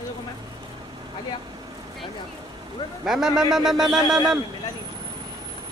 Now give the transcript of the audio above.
Ma'am ma'am ma'am ma'am ma'am ma'am ma'am ma'am.